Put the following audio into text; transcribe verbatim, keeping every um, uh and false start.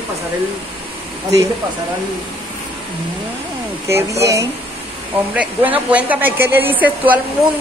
Pasar el, antes Sí. de pasar al... Mm, qué bien. Hombre, bueno, cuéntame, ¿qué le dices tú al mundo?